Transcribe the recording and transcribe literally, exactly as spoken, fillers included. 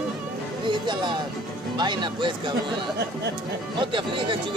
Vete a la vaina, pues, cabrón. No te aflijas, chico.